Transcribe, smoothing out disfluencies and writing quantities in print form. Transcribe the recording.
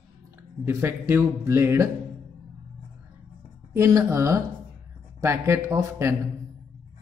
Defective blade in a packet of 10.